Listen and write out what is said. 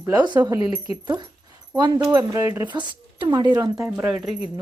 Blouse ಹೊಲಿಲಿಕ್ಕಿತ್ತು. ಒಂದು embroidery, first ಮಾಡಿರೋಂಥ ಎಂಬ್ರಾಯ್ಡ್ರಿಗೆ ಇನ್ನೂ.